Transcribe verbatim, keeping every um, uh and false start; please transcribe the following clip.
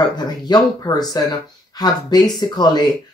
That a young person have basically.